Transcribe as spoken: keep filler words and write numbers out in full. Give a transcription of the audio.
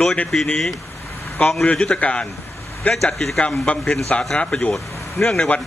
โดยในปีนี้ กองเรือยุทธการได้จัดกิจกรรมบำเพ็ญสาธารณประโยชน์เนื่องในวัน